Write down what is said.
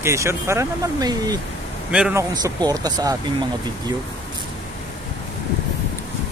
Para naman meron akong suporta sa aking mga video.